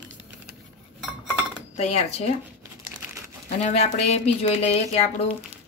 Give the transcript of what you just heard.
તૈયાર છે. અને હવે આપણે એ બી જોઈ લઈએ કે આપણું